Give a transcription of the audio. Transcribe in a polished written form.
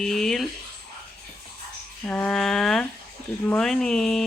Ha? Good morning.